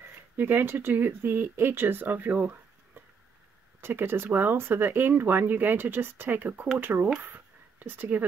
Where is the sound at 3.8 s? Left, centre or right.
Right.